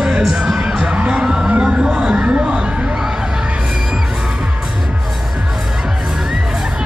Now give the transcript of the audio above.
Number one.